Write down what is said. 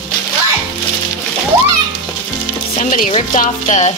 What? Somebody ripped off the